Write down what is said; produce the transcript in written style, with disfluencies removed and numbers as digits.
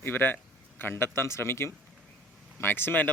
ഇവരെ കണ്ടെത്താൻ ശ്രമിക്കും. മാക്സിമം എന്റെ.